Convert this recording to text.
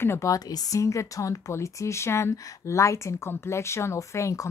About a singer turned politician, light in complexion or fair in